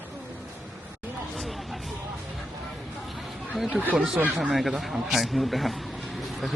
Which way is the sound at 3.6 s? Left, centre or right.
Centre.